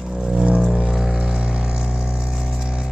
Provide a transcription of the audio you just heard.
(no speech)